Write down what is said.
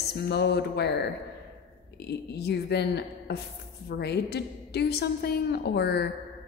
Mode where you've been afraid to do something or